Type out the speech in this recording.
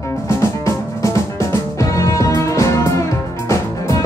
(no speech)